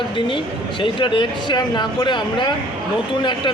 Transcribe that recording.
দিনই সেইটা red share না করে আমরা নতুন একটা।